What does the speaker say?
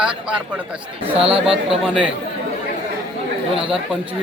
पार पडत असते. सालाबादप्रमाणे 2025.